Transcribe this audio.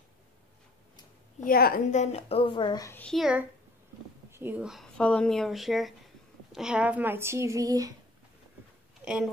Yeah, and then over here, if you follow me over here, I have my TV and